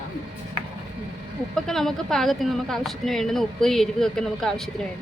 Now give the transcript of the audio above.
ഉപ്പൊക്കെ നമുക്ക് പാകത്തിന്, നമുക്ക് ആവശ്യത്തിന് വേണ്ടുന്ന ഉപ്പ്, എരിവ് ഒക്കെ നമുക്ക് ആവശ്യത്തിന് വേണം.